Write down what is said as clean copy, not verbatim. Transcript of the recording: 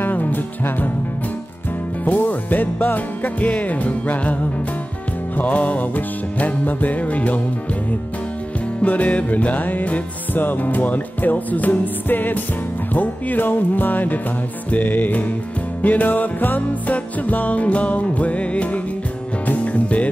Town to town for a bed bug I get around. Oh, I wish I had my very own bed, but every night it's someone else's instead. I hope you don't mind if I stay. You know I've come such a long, long way. A different bed.